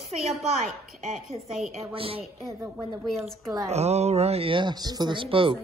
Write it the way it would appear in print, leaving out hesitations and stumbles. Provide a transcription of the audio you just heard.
For your bike, because they when the wheels glow. Oh right, yes, for the spokes.